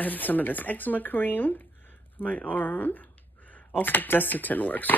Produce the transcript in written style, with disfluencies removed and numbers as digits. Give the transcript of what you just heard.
I have some of this eczema cream on my arm. Also, Desitin works